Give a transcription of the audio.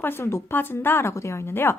갈수록 높아진다라고 되어 있는데요.